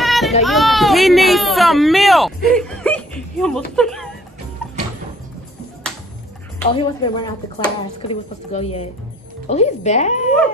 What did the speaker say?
He needs some milk. He almost. Oh, he must have been running out the class because he was supposed to go yet. Oh, he's bad.